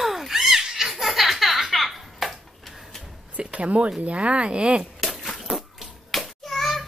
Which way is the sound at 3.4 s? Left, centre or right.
Right.